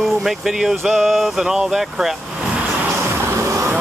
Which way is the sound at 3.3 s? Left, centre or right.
Right.